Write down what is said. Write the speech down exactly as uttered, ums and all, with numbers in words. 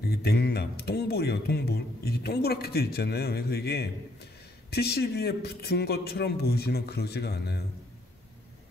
이게 냉납, 똥볼이요, 똥볼. 이게 동그랗게 돼 있잖아요. 그래서 이게 피씨비에 붙은 것처럼 보이지만 그러지가 않아요.